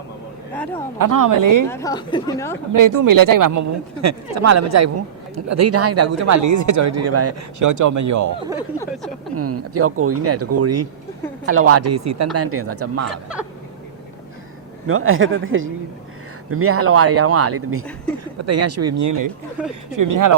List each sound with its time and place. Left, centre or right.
0.5 s speech: centre
0.9 s speech: right
1.7 s speech: centre
2.7 s speech: right
7.6 s speech: right
8.5 s speech: centre
9.3 s speech: right
14.8 s speech: right